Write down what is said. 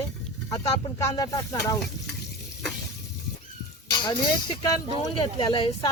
आता आपण कांदा टाकणार आहोत आणि हे चिकन धुवून घेतलेलं आहे.